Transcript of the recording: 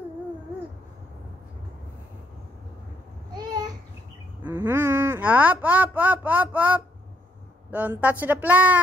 Up, up, up, up, up. Don't touch the plant.